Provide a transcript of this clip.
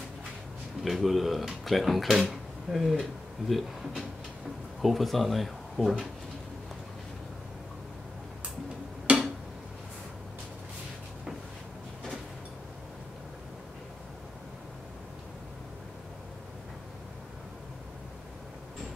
There go the clamp, unclamp. Hey, is it? Hold first, nice hold.